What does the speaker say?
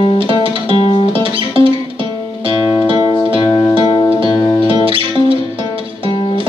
(no speech)